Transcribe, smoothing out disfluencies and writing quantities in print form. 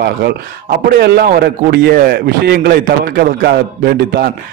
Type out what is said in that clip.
அப்படியெல்லாம் வரக்கூடிய விஷயங்களை தவிர்க்கிறதுக்காக வேண்டித்தான்.